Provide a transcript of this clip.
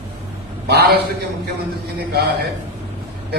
महाराष्ट्र के मुख्यमंत्री जी ने कहा है।